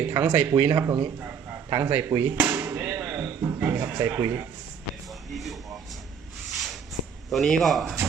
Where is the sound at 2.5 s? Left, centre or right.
Right.